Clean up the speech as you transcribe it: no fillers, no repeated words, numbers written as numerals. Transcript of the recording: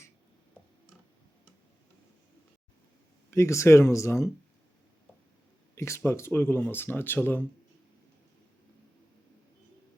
Bilgisayarımızdan Xbox uygulamasını açalım.